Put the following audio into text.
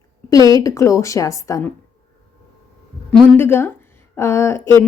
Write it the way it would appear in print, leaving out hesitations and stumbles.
Plate close చేస్తాను. ముందుగా.